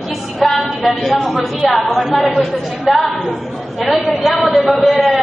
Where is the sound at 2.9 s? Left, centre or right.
Centre.